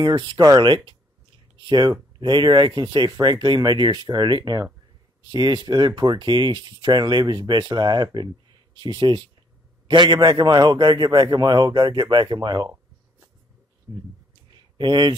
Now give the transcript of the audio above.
Her Scarlet. So later I can say, frankly, my dear Scarlet. Now, see this other poor kitty, she's trying to live his best life, and she says, gotta get back in my hole, gotta get back in my hole, gotta get back in my hole. And